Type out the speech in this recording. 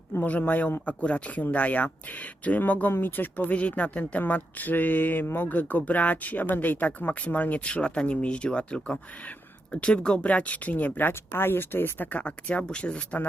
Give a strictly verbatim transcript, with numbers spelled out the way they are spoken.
Może mają akurat Hyundai'a. Czy mogą mi coś powiedzieć na ten temat, czy mogę go brać? Ja będę i tak maksymalnie trzy lata nim jeździła tylko. Czy go brać, czy nie brać? A jeszcze jest taka akcja, bo się zastanawiam.